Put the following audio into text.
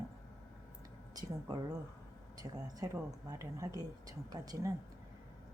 지금 걸로 제가 새로 마련하기 전까지는.